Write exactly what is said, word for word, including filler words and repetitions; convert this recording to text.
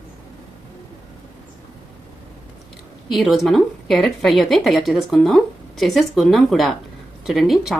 ఈరోజు మనం carrot fry అయితే తయారు చేసేసుకుందాం. చేసేసుకున్నాం కూడా. చూడండి.